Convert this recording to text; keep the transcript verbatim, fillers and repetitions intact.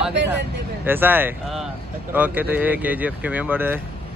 ऐसा है। ओके, तो ये के जी एफ के मेंबर है।